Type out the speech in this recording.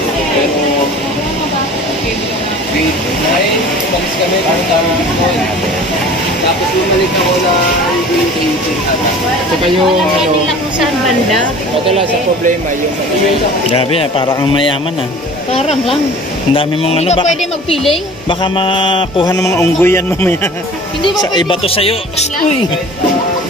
Pero grade 9, umalis kami, pumunta kami Bicol. Tapos bumalik ako ng 2018 ata. Tsaka yung ano, Nila kung saan banda. Madalas sa problema yung Grabe ah, para kang mayaman ah. Parang lang. Ang dami mong ano, baka, Hindi ba pwede magpiling? baka makuha ng mga unggoy yan mamaya. Sa Hindi ba pwede iba to sa'yo. Uy!